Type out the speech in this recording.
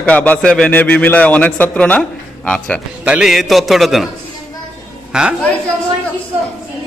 বা 7 AB মিলায় অনেক ছাত্র না? আচ্ছা, তাইলে এই তথ্যটা তো হ্যাঁ।